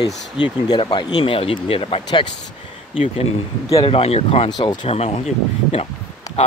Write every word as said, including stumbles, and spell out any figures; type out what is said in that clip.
You can get it by email, you can get it by text, you can get it on your console terminal, you, you know.